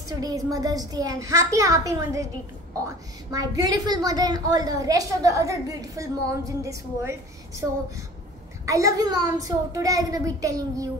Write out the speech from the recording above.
Today is Mother's Day and happy, happy Mother's Day to all my beautiful mother and all the rest of the other beautiful moms in this world. So I love you, Mom. So today I'm gonna be telling you